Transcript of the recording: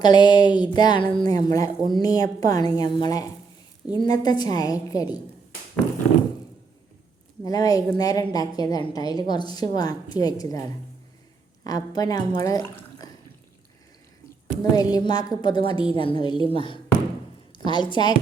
മക്കളെ, ഇതാണെന്ന് നമ്മളെ ഉണ്ണിയപ്പമാണ് നമ്മളെ ഇന്നത്തെ ചായക്കടി. ഇന്നലെ വൈകുന്നേരം ഉണ്ടാക്കിയതാണ് കേട്ടോ. അതിൽ കുറച്ച് ബാക്കി വെച്ചതാണ്. അപ്പം നമ്മൾ ഇന്ന് വല്യമ്മക്ക് ഇപ്പോൾ ഇത് മതി തന്നു. വല്യമ്മ കാൽച്ചായ.